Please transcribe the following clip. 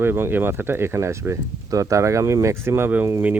এবং এ মাথাটা এখানে আসবে। তো তার আগে আমি ম্যাক্সিমাম এবং মিনিমাম।